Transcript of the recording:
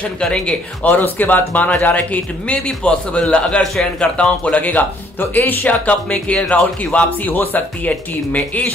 करेंगे और उसके बाद माना जा रहा है कि it may be possible, अगर चयनकर्ताओं को लगेगा तो एशिया कप में केएल राहुल की वापसी हो सकती है टीम में।